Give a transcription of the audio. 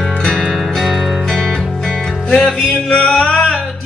Have you not?